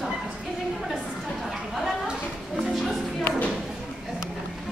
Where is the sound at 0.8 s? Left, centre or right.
Centre.